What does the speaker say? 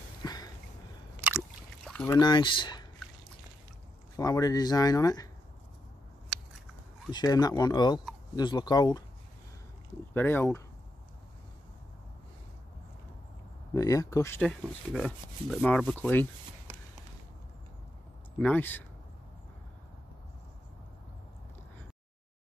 With a nice flowery design on it. It's a shame that one old. It does look old. It's very old. But yeah, cushy. Let's give it a bit more of a clean. Nice.